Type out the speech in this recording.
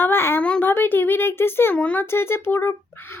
বাবা এমনভাবে টিভি দেখতেছে, মনে হচ্ছে যে পুরো।